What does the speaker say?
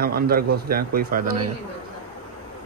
हम अंदर घुस जाएं, कोई फ़ायदा नहीं है।